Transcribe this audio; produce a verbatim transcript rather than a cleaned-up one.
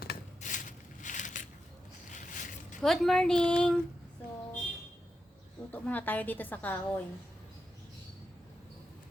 Good morning! So, luto muna tayo dito sa kahoy.